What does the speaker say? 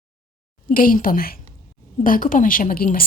Gayunpaman, bago pa man siya maging mas